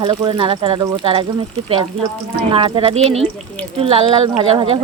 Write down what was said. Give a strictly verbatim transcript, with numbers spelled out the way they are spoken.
ভালো করে নাড়াচাড়া দেবো। তার আগে আমি একটু পেঁয়াজগুলো একটু নাড়াচাড়া দিয়ে নিই, একটু লাল লাল ভাজা ভাজা।